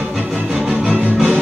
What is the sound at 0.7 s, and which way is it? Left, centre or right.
Music, centre.